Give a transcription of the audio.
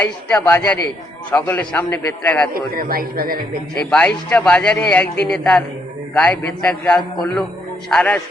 22টা বাজারে সকলের সামনে বেত্রাঘাত করল। সেই 22টা বাজারে একদিনে তার গায়ে বেত্রাঘাত করলো। সারা।